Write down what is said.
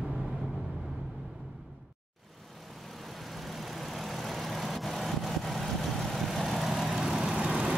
(no speech)